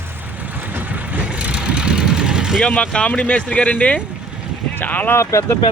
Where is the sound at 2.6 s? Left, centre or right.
Centre.